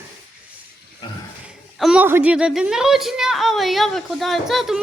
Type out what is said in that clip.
Мого діда день народження, але я викладаю це, тому.